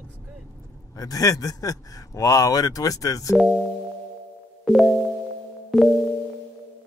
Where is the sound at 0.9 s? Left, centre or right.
Left.